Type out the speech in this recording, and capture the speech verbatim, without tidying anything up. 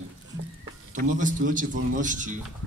To nowe stulecie wolności.